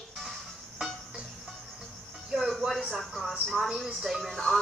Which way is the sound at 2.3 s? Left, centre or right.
Centre.